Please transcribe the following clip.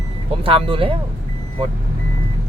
ผมทำดูแล้ว หมด